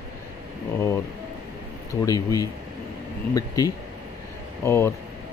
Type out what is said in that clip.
और थोड़ी हुई मिट्टी और।